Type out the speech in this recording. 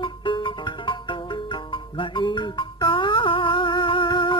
Vậy có.